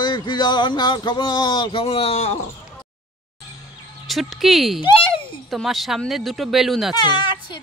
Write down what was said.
ছুটকি, তোমার সামনে দুটো বেলুন আছে।